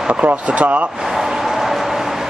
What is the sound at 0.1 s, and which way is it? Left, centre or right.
Speech, right.